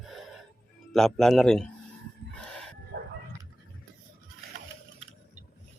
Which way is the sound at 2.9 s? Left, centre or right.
Right.